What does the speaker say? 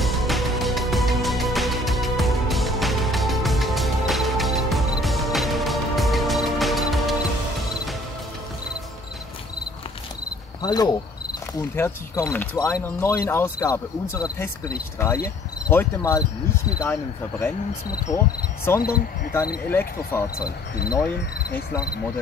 Hallo und herzlich willkommen zu einer neuen Ausgabe unserer Testberichtreihe. Heute mal nicht mit einem Verbrennungsmotor, sondern mit einem Elektrofahrzeug, dem neuen Tesla Model.